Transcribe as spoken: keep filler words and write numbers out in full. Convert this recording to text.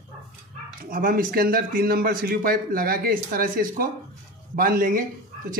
अब हम इसके अंदर तीन number sleeve pipe लगा के इस तरह से इसको बांध लेंगे। तो।